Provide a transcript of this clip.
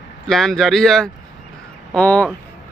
Plan जारी है और।